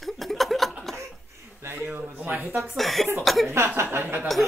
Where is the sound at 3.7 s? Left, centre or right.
Right.